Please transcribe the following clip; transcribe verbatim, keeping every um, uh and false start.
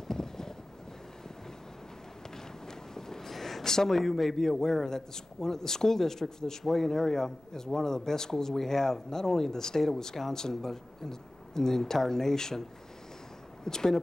Some of you may be aware that the, one of the school district for the Sheboygan area is one of the best schools we have, not only in the state of Wisconsin, but in the, in the entire nation. It's been a